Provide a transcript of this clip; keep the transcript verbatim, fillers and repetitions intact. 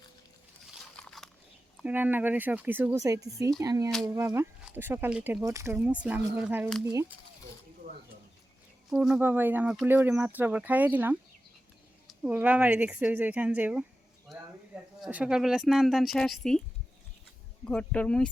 রান্নাঘরে সব কিছু গুছাইতেছি আমি আর ওর বাবা। তো সকালে উঠে ঘর টর মুছলাম, ঘর ঝাড়ু দিয়ে। পূর্ণ বাবাই আমার কুলে ওরে মাত্র আবার খাইয়ে দিলাম। ওর বাবারই দেখছে ওই যে ওইখানে যাবো। তো সকালবেলা স্নান টান সারছি, ঘর টর মুছ।